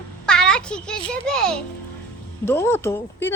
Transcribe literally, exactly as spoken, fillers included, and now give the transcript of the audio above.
পাড়া শিখে দেবে? দেবো তো। কি।